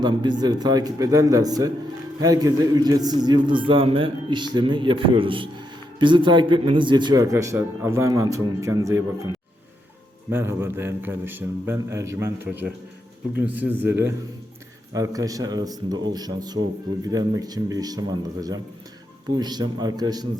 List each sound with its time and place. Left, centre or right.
0.0 s a man's voice: centre
10.2 s a man's voice: centre